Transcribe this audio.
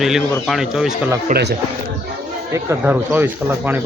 Railing ઉપર પાણી 24 કલાક પડે છે, એક જ ધારું 24 કલાક પાણી.